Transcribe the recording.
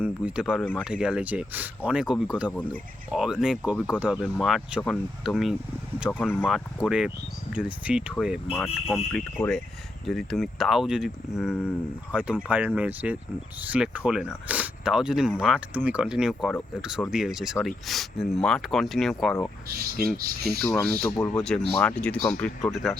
বুঝতে পারবে মাঠে গেলে যে অনেক অভিজ্ঞতা বন্ধু, অনেক অভিজ্ঞতা হবে। মাঠ যখন তুমি যখন মাঠ করে যদি ফিট হয়ে মাঠ কমপ্লিট করে যদি তুমি তাও যদি হয়তো ফাইনাল ম্যাচে সিলেক্ট হলে না, তাও যদি মাঠ তুমি কন্টিনিউ করো, একটু সর্দি হয়েছে সরি, মাঠ কন্টিনিউ করো, কিন্তু আমি তো বলবো যে মাঠ যদি কমপ্লিট করে।